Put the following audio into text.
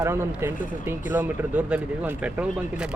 Around ಒಂದು 10 to 15 kilometre ದೂರದಲ್ಲಿದ್ದೀವಿ. ಒಂದು petrol bunk ಇದೆ.